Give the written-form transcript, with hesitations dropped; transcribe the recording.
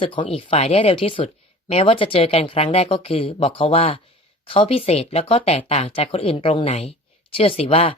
สึกของอีกฝ่ายได้เร็วที่สุด แม้ว่าจะเจอกันครั้งแรกก็คือ บอกเขาว่า เขาพิเศษแล้วก็แตกต่างจากคนอื่นตรงไหน เชื่อสิว่า